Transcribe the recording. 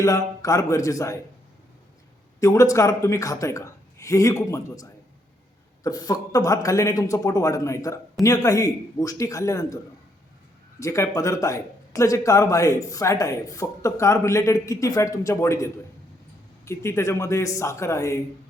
ला कार्ब गरजेचं आहे, तेवढंच कार्ब तुम्ही खाताय का, हेही खूप महत्त्वाचं आहे. तर फक्त भात खाल्ल्याने तुमचं पोट वाढत नाही, तर अन्य काही गोष्टी खाल्ल्यानंतर जे काय पदार्थ आहेत, त्यातलं जे कार्ब आहे, फॅट आहे, फक्त कार्ब रिलेटेड किती फॅट तुमच्या बॉडीत येतोय, किती त्याच्यामध्ये साखर आहे.